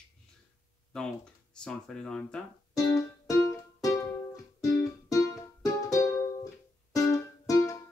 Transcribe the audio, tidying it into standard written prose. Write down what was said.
Donc, si on le fait les deux en même temps.